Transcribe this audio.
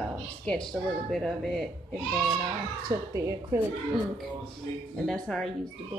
Sketched a little bit of it, and then I took the acrylic ink, and that's how I used the